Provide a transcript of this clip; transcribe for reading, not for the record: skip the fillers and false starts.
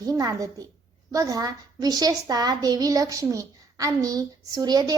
नांदते. बघा, विशेषतः देवी लक्ष्मी आणि सूर्यदेव.